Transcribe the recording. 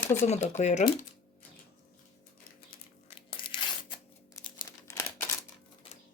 Tuzumu da koyuyorum.